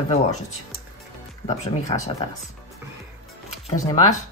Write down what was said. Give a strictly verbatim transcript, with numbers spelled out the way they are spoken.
Wyłożyć. Dobrze, Michasia teraz. Też nie masz?